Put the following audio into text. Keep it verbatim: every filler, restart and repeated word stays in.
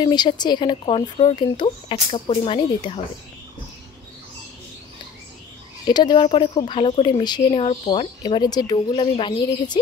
মেশাচ্ছি। এখানে কর্নফ্লোর কিন্তু এক কাপ পরিমাণে দিতে হবে। এটা দেওয়ার পরে খুব ভালো করে মিশিয়ে নেওয়ার পর এবারে যে ডোগুলো আমি বানিয়ে রেখেছি।